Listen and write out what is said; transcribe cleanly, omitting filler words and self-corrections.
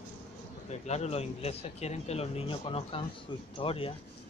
Porque claro, los ingleses quieren que los niños conozcan su historia.